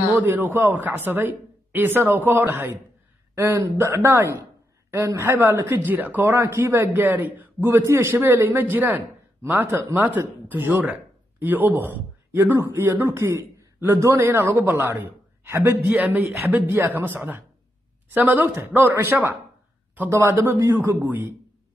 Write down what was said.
Moodeen uu ka awrkacsaday, Ciisena uu ka hor ahayd dhaay. Maxay baa la ka jira? Kooraankiibaa gaadhay, Gubatiya Shabeeley ma jiraan. Maanta Tajoora iyo Ubukh iyo dhulkii la doonaya inaa lagu ballaariyo, xabad biyaa kama socdaan. Saamaad ogtahay, dhowr cishaba toddobaadaba biyuhu ka gooyey.